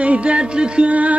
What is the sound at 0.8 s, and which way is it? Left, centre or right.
Music, right.